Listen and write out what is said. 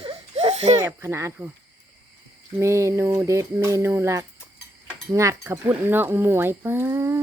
แซ่บขนาดพู เมนูเด็ดเมนูหลัก งัดข้าวปุ้นน้องหมวยป้า